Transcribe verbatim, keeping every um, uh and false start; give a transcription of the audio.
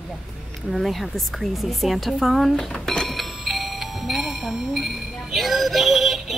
And then they have this crazy Santa phone.